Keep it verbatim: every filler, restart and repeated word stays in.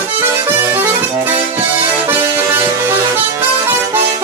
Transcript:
(no speech)